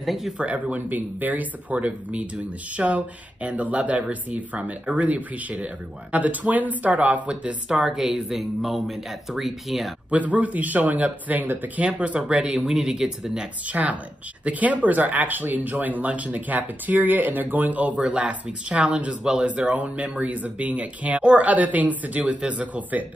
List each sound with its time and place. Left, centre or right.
0.0 s speech: centre
0.4 s speech: right; by 8.0 s centre
8.0 s speech: centre
10.1 s speech: right
11.8 s speech: right
12.5 s speech: centre
13.7 s speech: right
21.5 s speech: right